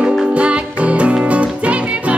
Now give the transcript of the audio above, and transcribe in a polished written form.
Like this. Take me by.